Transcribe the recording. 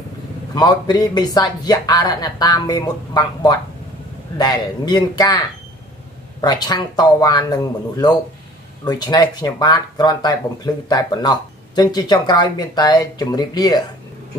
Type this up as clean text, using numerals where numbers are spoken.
ខ្មោចព្រាយបិសាចយៈអរណតាមេមុតបាំងបត់ដែលមានការប្រឆាំងតវ៉ានឹងមនុស្សលោកដូច្នេះខ្ញុំបាទគ្រាន់តែបំភ្លឺតែប៉ុណ្ណោះ។ ចឹងជាចុងក្រោយមានតែជម្រាបលា។